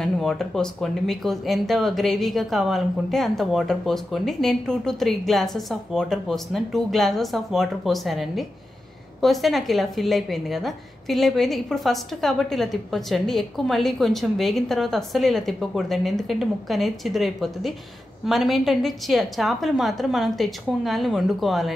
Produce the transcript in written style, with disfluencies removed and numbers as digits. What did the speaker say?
Water పోసుకోండి. మీకు ఎంత గ్రేవీగా కావాలనుకుంటే అంత వాటర్ పోసుకోండి. నేను 2 to 3 glasses of water పోస్తున్నాను. 2 glasses of water పోసానండి. పోస్తే నాకు ఇలా ఫిల్ అయిపోయింది కదా, ఫిల్ అయిపోయింది. ఇప్పుడు ఫస్ట్ కాబట్టి ఇలా తిప్పొచ్చండి. ఎక్కువ మళ్ళీ కొంచెం వేగిన తర్వాత అస్సలు ఇలా తిప్పకూడదండి, ఎందుకంటే ముక్క అనేది చిదురైపోతుంది. మనం ఏంటంటే చేపలు మాత్రం మనం తెచ్చుకోగానే వండుకోవాలండి.